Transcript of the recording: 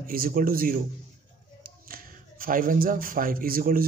Is equal to 0. 5 1 za 5 is equal to.